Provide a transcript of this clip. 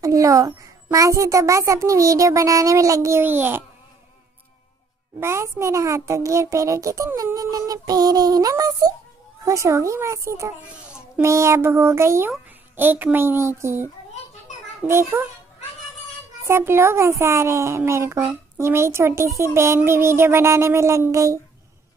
लो मासी तो बस अपनी वीडियो बनाने में लगी हुई है। बस मेरे हाथों की और पैरों की तो नन्हे नन्हे पैर है ना मासी, खुश होगी मासी तो। मैं अब हो गई हूँ 1 महीने की। देखो सब लोग हंसा रहे हैं मेरे को। ये मेरी छोटी सी बहन भी वीडियो बनाने में लग गई।